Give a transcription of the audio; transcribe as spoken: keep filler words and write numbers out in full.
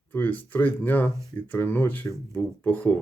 Тобто три дня і три ночі був похований.